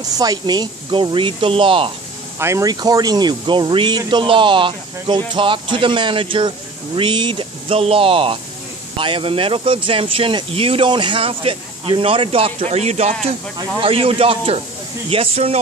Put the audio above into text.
Fight me. Go read the law. I'm recording you. Go read the law. Go talk to the manager. Read the law. I have a medical exemption. You don't have to. You're not a doctor. Are you a doctor? Are you a doctor? Yes or no?